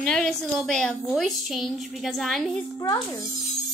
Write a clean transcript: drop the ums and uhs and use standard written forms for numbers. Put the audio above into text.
Notice a little bit of voice change because I'm his brother.